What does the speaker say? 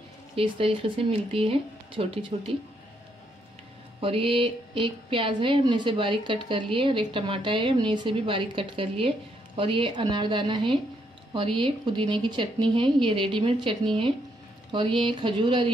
ये इस तरीके से मिलती है छोटी छोटी। और ये एक प्याज है, हमने इसे बारीक कट कर लिए। और एक टमाटर है, हमने इसे भी बारीक कट कर लिए। और ये अनारदाना है और ये पुदीने की चटनी है, ये रेडीमेड चटनी है। और ये खजूर और।